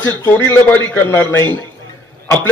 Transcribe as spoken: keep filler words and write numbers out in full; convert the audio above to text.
चोरी लबाडी करणार नाही. आपल्या.